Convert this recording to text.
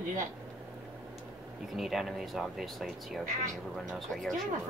Do that. You can eat enemies, obviously, it's Yoshi. Everyone knows how Yoshi works.